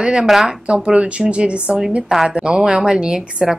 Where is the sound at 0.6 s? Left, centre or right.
Right.